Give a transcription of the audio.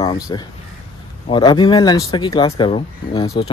आराम से। और अभी मैं लंच तक ही क्लास कर रहा हूँ, सोचा।